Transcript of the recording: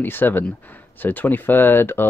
So 23rd